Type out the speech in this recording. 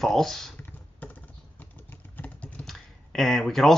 False. And we could also